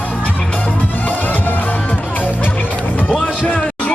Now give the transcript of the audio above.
Уважаемые.